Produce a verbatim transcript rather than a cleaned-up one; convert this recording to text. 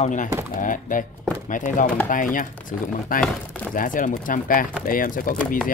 Như này. Đấy, đây, máy thay rau bằng tay nhá, sử dụng bằng tay. Giá sẽ là một trăm k. Đây em sẽ có cái video.